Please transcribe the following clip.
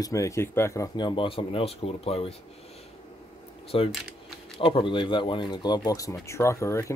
Gives me a kick back and I can go and buy something else cool to play with. So I'll probably leave that one in the glove box of my truck, I reckon.